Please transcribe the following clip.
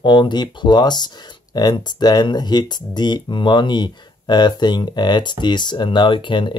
on the plus and then hit the money thing, add this, and now you can